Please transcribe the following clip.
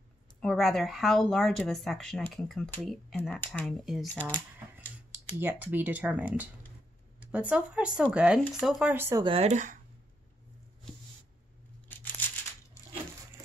Or rather, how large of a section I can complete in that time is yet to be determined. But so far, so good. So far, so good.